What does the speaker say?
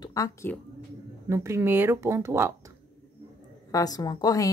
Aqui, ó, no primeiro ponto alto. Faço uma corrente.